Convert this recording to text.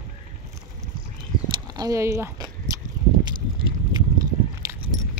అయ్యో.